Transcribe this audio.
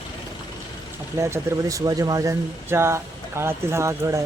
आपल्या छत्रपती शिवाजी महाराजांच्या काळातील हा गड आहे.